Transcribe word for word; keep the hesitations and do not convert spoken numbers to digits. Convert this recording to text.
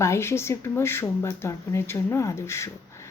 বাইশে সেপ্টেম্বর সোমবার তর্পণের জন্য আদর্শ।